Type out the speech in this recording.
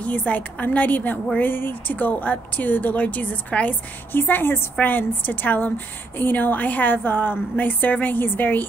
He's like, I'm not even worthy to go up to the Lord Jesus Christ. He sent his friends to tell him, you know, I have my servant, he's very